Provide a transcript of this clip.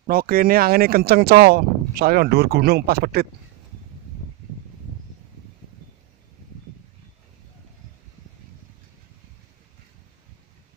No kene angine kenceng, co. Soalnya dhuwur gunung pas pedhit.